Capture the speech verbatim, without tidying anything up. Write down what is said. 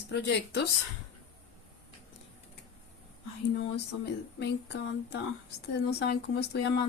Proyectos. Ay, no, esto me, me encanta. Ustedes no saben cómo estoy amando.